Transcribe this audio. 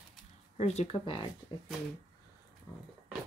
Hers do come bagged if you.